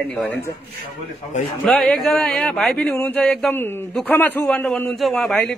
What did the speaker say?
ल एकजना यहाँ भाइ पनि हुनुहुन्छ, एकदम दुःखमा छु भनेर भन्नुहुन्छ उहाँ भाइले।